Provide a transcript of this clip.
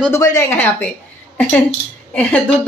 दूध उबल जाएगा यहाँ पे. दूध.